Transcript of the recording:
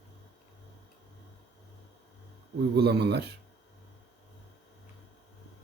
Uygulamalar.